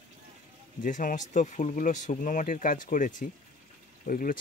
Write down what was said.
যে সমস্ত ফুলগুলো শুকনো মাটির কাজ করেছি ওইগুলো।